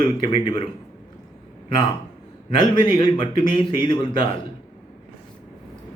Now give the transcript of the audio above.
அனுபவிக்க வேண்டி வரும். நாம் நல்வினைகள் மட்டுமே செய்து வந்தால்.